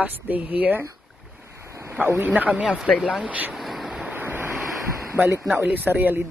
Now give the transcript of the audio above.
Last day here. Pauwi na kami after lunch. Balik na uli sa realidad.